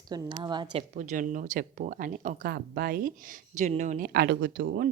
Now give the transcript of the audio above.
ఉన్నావా చెప్పు జున్ను చెప్పు అని ఒక అబ్బాయి జున్నుని అడుగుతూ.